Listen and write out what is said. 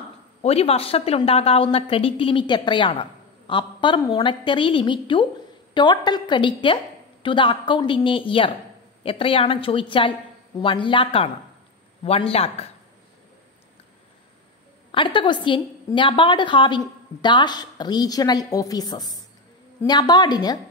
ഒരു വർഷത്തിലുണ്ടാകാവുന്ന credit limit എത്രയാണ്? Upper monetary limit to total credit to the account in a year എത്രയാണെന്ന് ചോദിച്ചാൽ 1 ലാക്ക് ആണ്, 1 ലാക്ക്. അടുത്ത question, NABARD having dash regional offices. നബാർഡിന്